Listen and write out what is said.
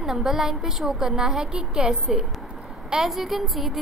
Number line पे show करना है कि कैसे। As you can see,